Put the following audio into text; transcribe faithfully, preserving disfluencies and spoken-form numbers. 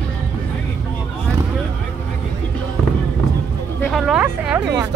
They have lost everyone.